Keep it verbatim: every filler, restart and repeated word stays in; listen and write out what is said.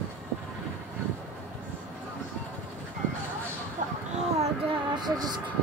Oh gosh, I just.